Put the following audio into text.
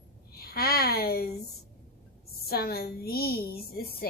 Has some of these. This is